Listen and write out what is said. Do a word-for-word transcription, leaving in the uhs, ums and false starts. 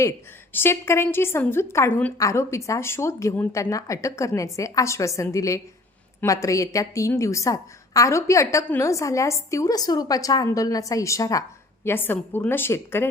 देत शेतकऱ्यांची समजूत काढून आरोपीचा शोध घेऊन त्यांना अटक करण्याचे आश्वासन दिले. मात्र येत्या तीन दिवसात आरोपी अटक न झाल्यास तीव्र स्वरूपाच्या आंदोलनाचा इशारा या संपूर्ण शेतकऱ्यांनी.